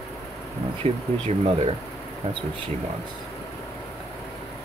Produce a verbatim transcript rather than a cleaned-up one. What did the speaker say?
Why don't you abuse your mother? That's what she wants.